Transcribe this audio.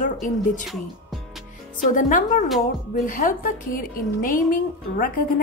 In between. So the number road will help the kid in naming, recognizing.